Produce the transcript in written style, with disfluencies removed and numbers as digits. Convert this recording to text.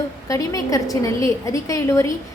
ಕಡಿಮೆ ಖರ್ಚಿನಲ್ಲಿ ಅಧಿಕ ಇಳುವರಿ.